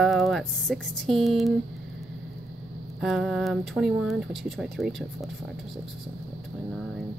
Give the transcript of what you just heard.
That's 16, 21, 22, 23, 24, 25, 26, 27, 29,